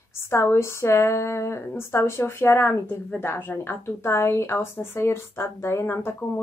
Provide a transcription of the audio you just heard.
Stały się ofiarami tych wydarzeń, a tutaj Åsne Seierstad daje nam taką